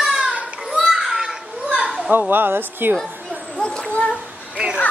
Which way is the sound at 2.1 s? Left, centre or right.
Right.